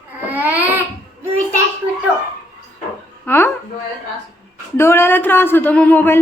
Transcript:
हां, डोळ्याला त्रास होतो मग मोबाईल.